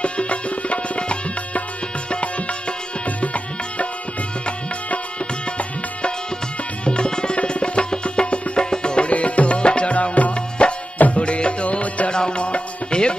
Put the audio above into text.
घोड़े तो चढ़ावां, घोड़े तो चढ़ावां, ए।